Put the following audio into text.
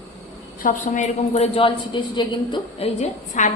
সবসময় এরকম করে জল ছিটে ছিটে কিন্তু এই যে সার।